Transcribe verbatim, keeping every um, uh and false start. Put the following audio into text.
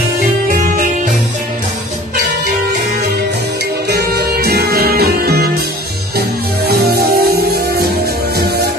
(no speech)